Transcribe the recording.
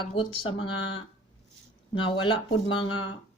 Lagot sa mga nga wala pud mga.